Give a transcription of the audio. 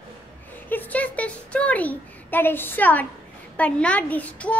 It's just a story that is short, but not the strong.